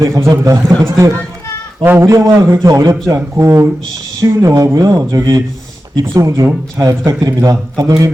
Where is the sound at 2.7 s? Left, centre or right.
Right.